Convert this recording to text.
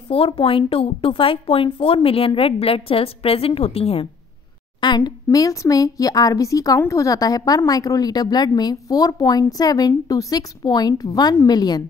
4.2 to 5.4 million red blood cells present होती हैं। And mails में ये आरबीसी काउंट हो जाता है पर माइक्रोलीटर ब्लड में 4.7 to 6.1 million.